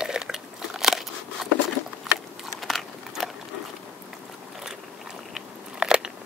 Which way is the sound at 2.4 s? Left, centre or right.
Centre.